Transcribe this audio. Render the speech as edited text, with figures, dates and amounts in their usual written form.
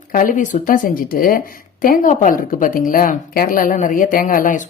கழுவி சுத்தம் செஞ்சுட்டு தேங்காய் பால் இருக்குது பார்த்தீங்களா, கேரளால நிறைய தேங்காய்லாம் யூஸ்